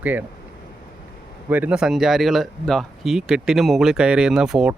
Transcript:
ഒക്കെയാണ്. വരുന്ന സഞ്ചാരികൾ ദാ ഈ കെട്ടിന് മുകളിൽ കയറിയുന്ന ഫോട്ടോ.